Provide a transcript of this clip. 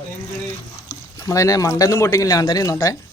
നമ്മളതിനെ മണ്ടെന്നും പൊട്ടിക്കില്ല, ഞാൻ തന്നെ നിന്നോട്ടെ.